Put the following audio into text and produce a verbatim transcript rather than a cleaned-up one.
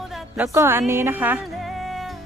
แล้วก็อันนี้นะคะ